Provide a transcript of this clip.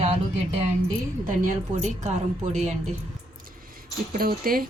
ఆలుగడ్డ అండి, ధనియాల పొడి, కారం పొడి అండి. ఇప్పుడైతే.